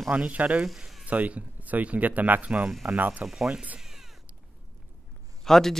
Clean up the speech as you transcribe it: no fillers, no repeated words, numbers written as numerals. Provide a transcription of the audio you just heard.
On each other, so you can get the maximum amount of points. How did